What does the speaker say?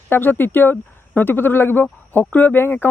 তাৰপিছত তৃতীয় নথি পত্ৰ লাগিব সক্ৰিয় বেংক একাউণ্ট।